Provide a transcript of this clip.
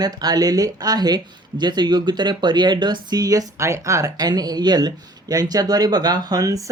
आलेले आहे? ज्याचं योग्य उत्तर आहे पर्याय ड, CSIR NAL यांच्याद्वारे बघा हंस.